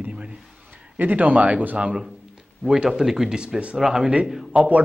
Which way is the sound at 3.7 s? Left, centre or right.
Centre.